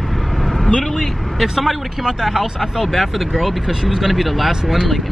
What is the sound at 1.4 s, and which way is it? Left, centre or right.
Speech, centre.